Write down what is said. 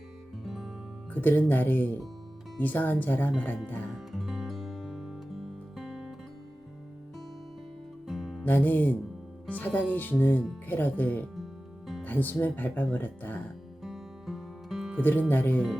그들은 나를 이상한 자라 말한다. 나는 사단이 주는 쾌락을 단숨에 밟아버렸다. 그들은 나를